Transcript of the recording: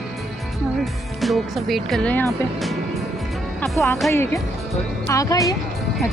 और लोग सब वेट कर रहे हैं यहाँ पे। आपको आँख आई है क्या? आँख आई है?